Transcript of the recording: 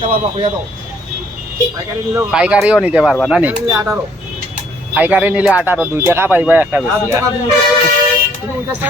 পাইকারিও নিতে পারবা না নি? পাইকারি নিলে 18, 2 টাকা পাইবা একটা বেশি। তুমি 49 টাকা।